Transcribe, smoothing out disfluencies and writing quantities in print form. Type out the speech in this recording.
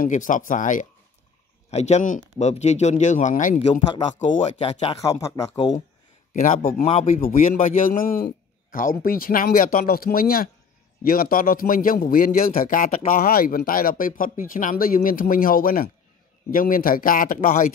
គេផ្សព្វផ្សាយហើយ។ អញ្ចឹងបើប្រជាជនយើងរាល់ថ្ងៃនិយមផឹកដោះគោ ចាស់ចាស់ខំផឹកដោះគោ គេថាមកពីពវៀនរបស់យើងហ្នឹងក្រោម2ឆ្នាំវាអត់ទាន់ដុសធ្មេញណា យើងអត់ទាន់ដុសធ្មេញ អញ្ចឹងពវៀនយើងត្រូវការទឹកដោះហើយ ប៉ុន្តែដល់ពេលផុត2ឆ្នាំទៅយើងមានធ្មេញហូបហើយហ្នឹង អញ្ចឹងមានត្រូវការទឹកដោះហើយ។